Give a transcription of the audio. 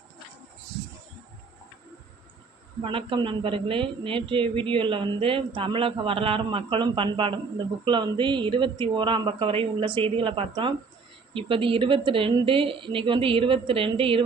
வணக்கம் நண்பர்களே. நேற்றைய வீடியோவில் வந்து தமிழக வரலாறும் மக்களும் பண்பாடும் இந்த புக்கில் வந்து 21ஆம் பக்கம் வரை உள்ள செய்திகளை பார்த்தோம். இப்போ 22, இன்றைக்கி வந்து 22.